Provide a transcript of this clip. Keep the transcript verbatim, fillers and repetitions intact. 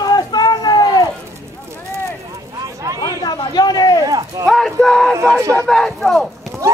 Spalle! Guarda, Maglione! Forte, forte in mezzo!